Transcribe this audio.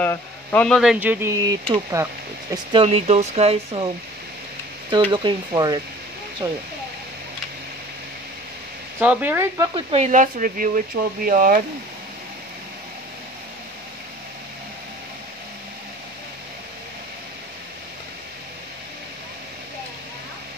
Ronald and Judy 2-pack. I still need those guys, so still looking for it. So yeah. So I'll be right back with my last review, which will be on.